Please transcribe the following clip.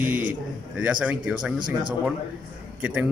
Desde hace 22 años en el softball, que tengo.